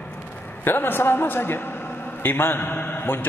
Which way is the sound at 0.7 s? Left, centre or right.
Left.